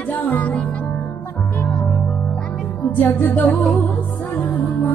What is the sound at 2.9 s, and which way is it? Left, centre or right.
Music, left.